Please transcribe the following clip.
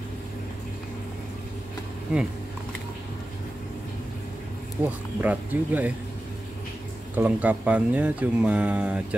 Wah, berat juga ya. Kelengkapannya cuma.